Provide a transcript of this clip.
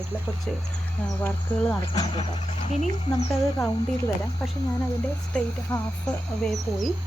കുറച്ച് വർക്കുകൾ നടക്കുന്നുണ്ട് കേട്ടോ. ഇനി നമുക്കത് റൗണ്ട് ചെയ്ത് വരാം. പക്ഷേ ഞാനതിന്റെ straight half way പോയി.